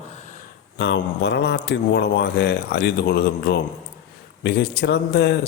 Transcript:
நாம் வரலாற்றின் மூலமாக அறிந்து கொள்கின்றோம். மிகச்சிறந்த